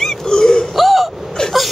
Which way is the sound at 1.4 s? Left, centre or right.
Left.